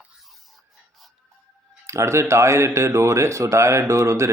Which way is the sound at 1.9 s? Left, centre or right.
Right.